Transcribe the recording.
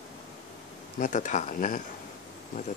มาตรฐานนะฮะ มาตร